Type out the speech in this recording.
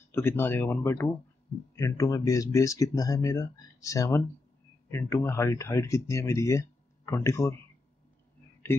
तो कितना आ जाएगा 1/2 इंटू में बेस, बेस कितना है मेरा 7 इंटू में हाइट, हाइट कितनी है मेरी ये 24, ठीक।